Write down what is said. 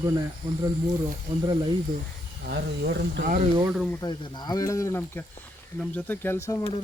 ಗೊನೆ, ಒಂದ್ರಲ್ಲಿ 3, ಒಂದ್ರಲ್ಲಿ 5, 6 7 6 7 ಮುಟ ಇದೆ. ನಾವು ಹೇಳಿದ್ರೆ ನಮ್ಮ ಜೊತೆ ಕೆಲಸ ಮಾಡೋರು.